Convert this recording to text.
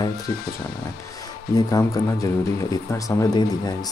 93 पहुँचाना है। ये काम करना ज़रूरी है, इतना समय दे दिया है।